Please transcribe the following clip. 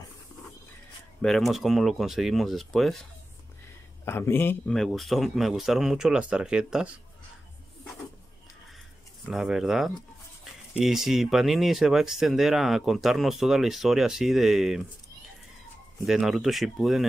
Veremos cómo lo conseguimos después. A mí me gustaron mucho las tarjetas, la verdad. Y si Panini se va a extender a contarnos toda la historia así de Naruto Shippuden.